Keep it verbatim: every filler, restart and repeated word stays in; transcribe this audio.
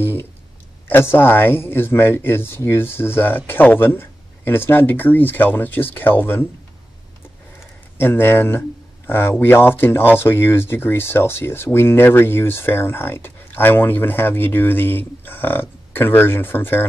The S I is, is used as uh, Kelvin, and it's not degrees Kelvin, it's just Kelvin. And then uh, we often also use degrees Celsius. We never use Fahrenheit. I won't even have you do the uh, conversion from Fahrenheit.